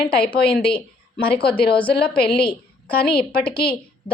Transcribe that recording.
అయిపోయింది. మరికొద్ది రోజుల్లో పెళ్ళి. కానీ ఇప్పటికీ.